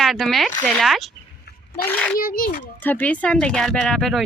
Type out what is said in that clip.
Yardım et Zelal. Ben oynayabilir miyim? Tabii sen de gel beraber oynayalım.